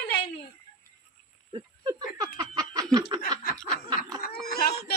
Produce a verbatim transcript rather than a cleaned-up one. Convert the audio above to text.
নেয়নি। শক্ত।